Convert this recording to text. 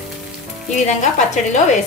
ఈ విధంగా పచ్చడిలో.